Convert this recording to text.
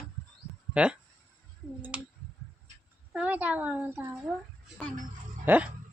હે? હે?